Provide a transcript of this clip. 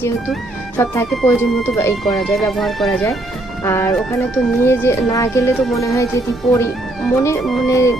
যেহেতু সব থাকে, প্রয়োজন মতো এই করা যায়, ব্যবহার করা যায়। আর ওখানে তো নিয়ে যে না গেলে তো মনে হয় যদি পড়ি মনে মনে।